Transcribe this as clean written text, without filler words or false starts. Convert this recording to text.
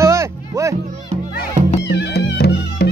Woi, woi.